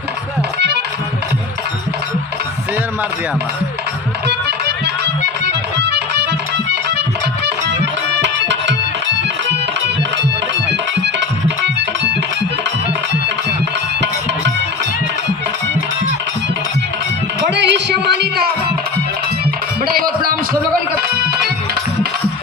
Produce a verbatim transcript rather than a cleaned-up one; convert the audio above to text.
शेर मार दिया हमारा। बड़े ही सम्मानित आप, बड़े बहुत प्रणाम सब लोगन के।